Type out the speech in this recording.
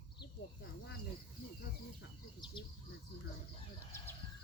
ที่ปวกสาวว่านเลยนี่เขาชี้ขาวเขาเก็บน่ะสิหา